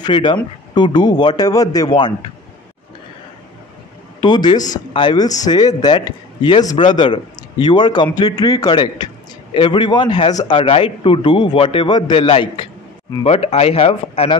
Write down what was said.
Freedom to do whatever they want. To this, I will say that yes, brother, you are completely correct. Everyone has a right to do whatever they like. But I have another.